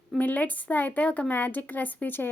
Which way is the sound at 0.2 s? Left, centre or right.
Left.